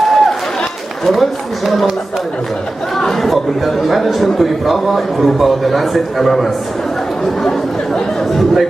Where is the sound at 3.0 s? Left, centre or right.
Centre.